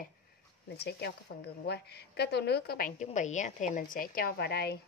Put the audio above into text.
Mình sẽ cho cái phần gừng qua. Cái tô nước các bạn chuẩn bị thì mình sẽ cho vào đây.